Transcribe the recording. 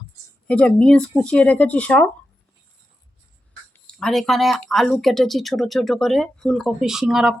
এই যে বিনস কুচিয়ে রেখেছি সব। আর এখানে আলু কেটেছি ছোট ছোট করে, ফুলকপি সিঙ্গারা।